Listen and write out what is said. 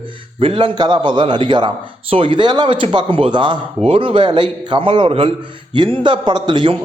Villain கதாபாத்திரம் நடிக்கிறாராம். So இதையெல்லாம் வச்சு பார்க்கும்போது தான் ஒருவேளை கமல் அவர்கள் இந்த படத்துலையும்